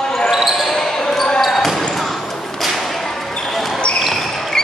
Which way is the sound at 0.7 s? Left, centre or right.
Centre.